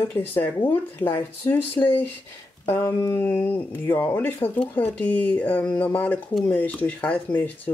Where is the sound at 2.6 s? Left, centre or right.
Left.